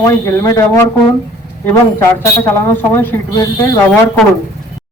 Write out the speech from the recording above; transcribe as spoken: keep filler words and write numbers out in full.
সময় হেলমেট ব্যবহার করুন এবং চার চাকা চালানোর সময় সিট বেল্টের ব্যবহার করুন।